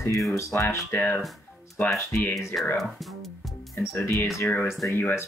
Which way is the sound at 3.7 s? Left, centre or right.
Left.